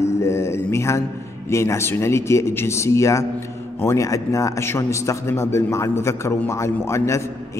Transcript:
المهن، les nationalités الجنسية. هون عندنا شلون نستخدمها مع المذكر ومع المؤنث.